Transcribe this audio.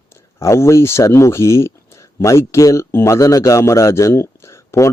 Avvai Shanmughi, Michael Madana Kamarajan போன்ற.